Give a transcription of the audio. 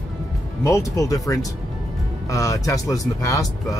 Multiple different Teslas in the past.